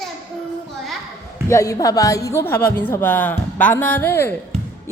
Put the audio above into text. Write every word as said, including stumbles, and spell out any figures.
본 거야? 야, 이 봐봐. 이거 봐봐, 민서봐. 만화를.